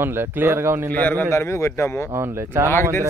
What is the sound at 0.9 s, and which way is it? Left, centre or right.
Speech, left.